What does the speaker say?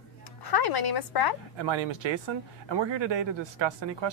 Hi, my name is Brad. And my name is Jason, and we're here today to discuss any questions.